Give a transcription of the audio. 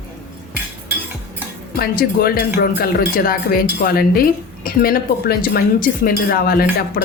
మంచి golden brown colour వచ్చేదాకా వేయించుకోవాలండి. మినపప్పులోంచి మంచి స్మెల్ రావాలండి, అప్పుడు.